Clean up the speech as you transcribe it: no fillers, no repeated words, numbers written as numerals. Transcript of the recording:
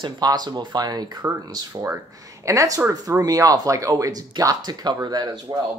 Impossible to find any curtains for it. And that sort of threw me off, like, oh, it's got to cover that as well.